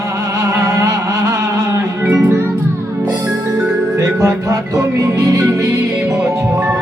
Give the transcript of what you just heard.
সে কথা তুমি বোঝো।